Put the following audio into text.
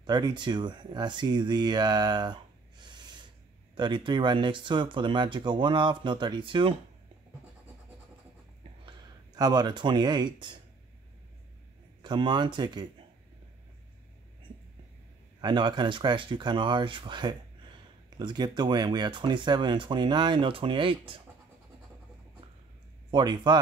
32. I see the 33 right next to it for the magical one-off. No 32. How about a 28? Come on, ticket. I know I kind of scratched you kind of harsh, but let's get the win. We have 27 and 29, no 28. 45.